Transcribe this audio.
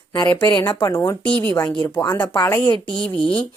நிறைய பேர் என்ன பண்ணுவோம், டிவி வாங்கியிருப்போம். அந்த பழைய டிவி